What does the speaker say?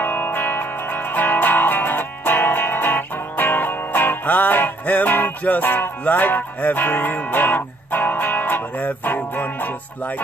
I am just like everyone, but everyone just like